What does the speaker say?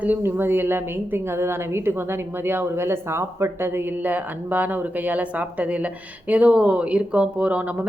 நிம்மதி இல்லை. Main thing அதுதானே. வீட்டுக்கு வந்தால் நிம்மதியாக ஒரு வேளை சாப்பிட்டது இல்லை, அன்பான ஒரு கையால் சாப்பிட்டது இல்லை, ஏதோ இருக்கோம் போகிறோம், நம்ம.